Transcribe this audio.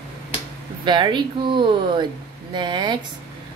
Very good. Next.